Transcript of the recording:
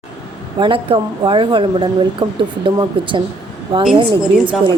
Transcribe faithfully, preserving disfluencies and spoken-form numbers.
வணக்கம், வாழ்க வளமுடன். Welcome to ஃபுட்டுமா kitchen. வாங்க, இன்னைக்கு பீன்ஸ் பொரியல்.